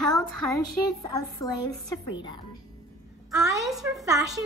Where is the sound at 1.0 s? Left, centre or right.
Centre.